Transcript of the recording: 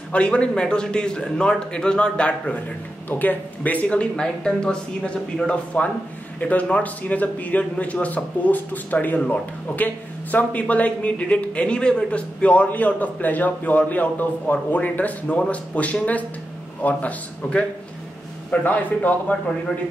Or even in metro cities, it was not that prevalent. Okay, basically 9th, 10th was seen as a period of fun. It was not seen as a period in which you were supposed to study a lot. Okay, some people like me did it anyway, but it was purely out of pleasure, purely out of our own interest. No one was pushing it on us. Okay, but now if we talk about 2023,